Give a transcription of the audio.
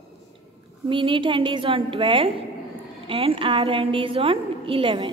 Minute hand is on 12 and hour hand is on 11.